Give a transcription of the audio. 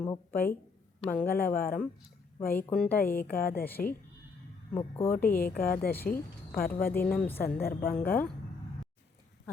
30 మంగళవారం వైకుంఠ ఏకాదశి, ముక్కోటి ఏకాదశి పర్వదినం సందర్భంగా.